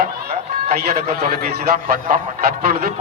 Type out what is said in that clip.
கையடக்க தொலைபேசி தான் பட்டம். தற்பொழுது.